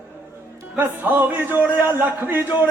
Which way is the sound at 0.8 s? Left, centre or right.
Right.